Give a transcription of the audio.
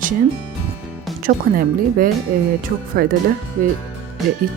Için çok önemli ve çok faydalı ve.